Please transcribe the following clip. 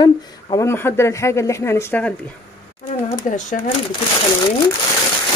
عقبال ما احضر الحاجة اللي إحنا هنشتغل بيها. أنا النهارده هشتغل بكيس حلواني.